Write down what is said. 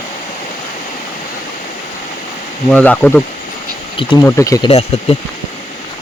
तुम्हाला दाखवतो किती मोठे खेकडे असतात ते.